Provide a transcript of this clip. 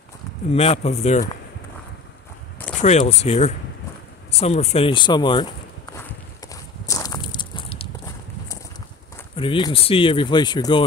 A map of their trails here. Some are finished, some aren't. But if you can see every place you're going,